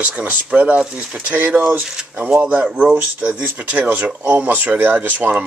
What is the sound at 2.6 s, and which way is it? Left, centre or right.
Speech, right.